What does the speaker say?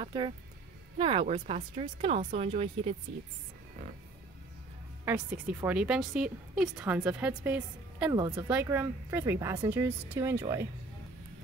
And our outwards passengers can also enjoy heated seats. Our 60/40 bench seat leaves tons of headspace and loads of legroom for three passengers to enjoy.